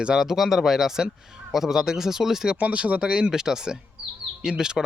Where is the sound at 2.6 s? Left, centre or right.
Right.